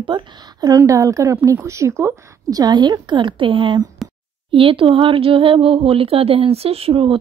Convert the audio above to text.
पर रंग डालकर अपनी खुशी को जाहिर करते हैं। ये त्यौहार जो है वो होलिका दहन से शुरू होता।